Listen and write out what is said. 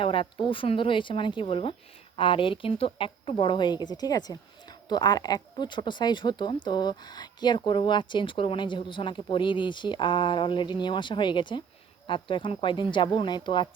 ওর এত সুন্দর হয়েছে, মানে কি বলবো। আর এর কিন্তু একটু বড় হয়ে গেছে, ঠিক আছে। তো আর একটু ছোট সাইজ হতো, তো কী আর করবো, আর চেঞ্জ করবো না, যেহেতু সোনাকে পরিয়ে দিয়েছি আর অলরেডি নিয়েও আসা হয়ে গেছে। আর তো এখন কয়দিন যাবো না, তো আর।